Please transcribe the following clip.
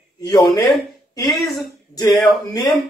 Your name? Is their name?